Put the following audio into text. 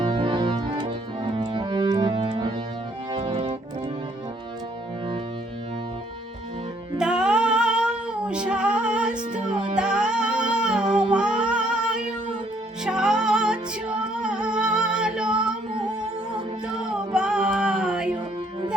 দাও স্বাস্থ্য, দাও আয়ু, স্বচ্ছ আলো মুক্ত বায়ু।